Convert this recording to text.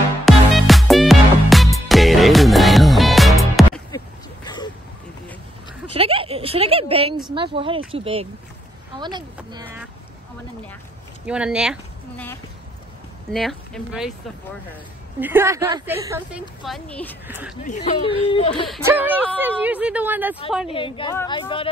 照れるなよ。 Should I get bangs? My forehead is too big. I wanna nah. I wanna nah. You wanna nah? Nah. Nah. Embrace the forehead. Say something funny. Therese is usually the one that's funny. I got.